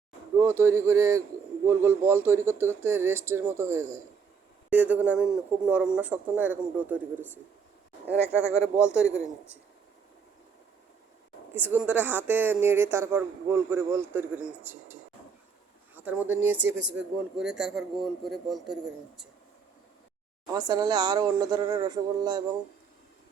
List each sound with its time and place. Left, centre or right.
0.3 s a man's voice: centre
8.4 s speech: centre
11.5 s speech: centre
16.0 s a man's voice: centre
16.6 s speech: right
17.0 s a man's voice: centre
20.5 s speech: centre